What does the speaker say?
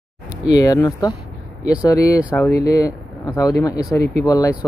ए हेर्नुहोस् त, यसरी साउदीमा यसरी पिपललाई।